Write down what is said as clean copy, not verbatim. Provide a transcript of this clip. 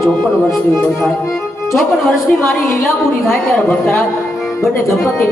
54 વર્ષની ઉંમર થાય, 54 વર્ષની મારી લીલા પૂરી થાય ત્યારે ભક્તરાજ બંને દંપતી.